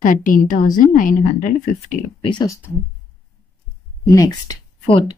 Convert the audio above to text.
₹13,950 వస్తుంది. Next fourth.